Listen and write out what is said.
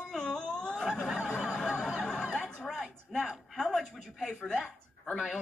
That's right. Now, how much would you pay for that? For my own.